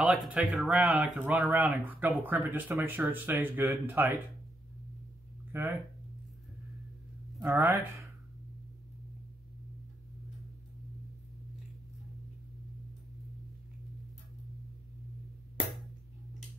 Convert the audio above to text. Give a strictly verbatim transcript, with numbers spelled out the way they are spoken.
I like to take it around. I like to run around and double crimp it just to make sure it stays good and tight. Okay. All right.